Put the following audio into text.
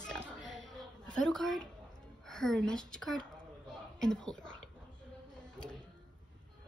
Stuff. A photo card, her message card, and the Polaroid.